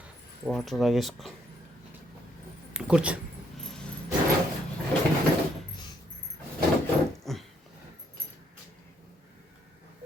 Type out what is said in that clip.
Water తాగేసుకో, కూర్చో.